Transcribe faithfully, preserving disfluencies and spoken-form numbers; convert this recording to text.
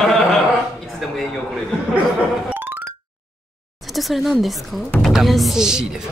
いつでも営業来れるよ。社長、それ何ですか？ビタミン C です。